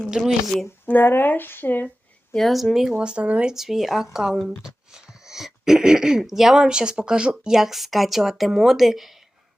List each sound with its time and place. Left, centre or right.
0.3 s speech: centre
0.9 s speech: left
2.3 s speech: centre
3.0 s speech: centre
3.5 s speech: centre